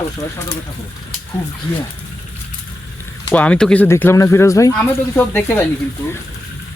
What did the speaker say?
সবাই সতর্ক থাকো, খুব গিয়া। ও, আমি তো কিছু দেখলাম না ফিরোজ ভাই। আমি তো কিছু দেখতে পাইনি কিন্তু।